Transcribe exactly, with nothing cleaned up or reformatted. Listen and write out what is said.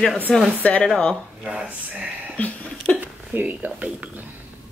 You don't sound sad at all. Not sad. Here you go, baby.